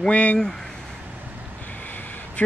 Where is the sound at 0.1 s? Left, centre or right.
Left.